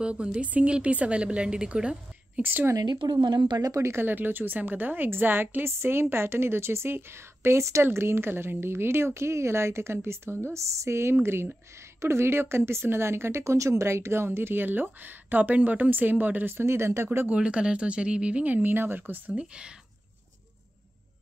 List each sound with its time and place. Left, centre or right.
0.0 s speech: right
2.4 s speech: right
4.0 s speech: right
7.8 s a woman's voice: right
10.5 s speech: right
16.5 s a woman's voice: right
17.3 s speech: right
19.3 s speech: centre